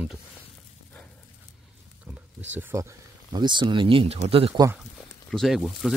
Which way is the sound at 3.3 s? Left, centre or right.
Right.